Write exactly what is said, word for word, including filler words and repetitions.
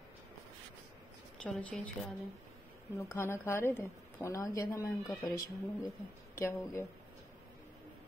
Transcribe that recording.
चलो चेंज करा दें। हम लोग खाना खा रहे थे, फ़ोन आ गया था मैम का, परेशान हो गए थे क्या हो गया।